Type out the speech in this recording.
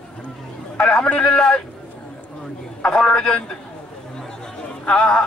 Alhamdulillahi. A foloo le jeyindi. Aha.